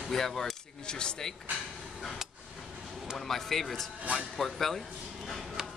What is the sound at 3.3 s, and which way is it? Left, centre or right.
Speech, centre.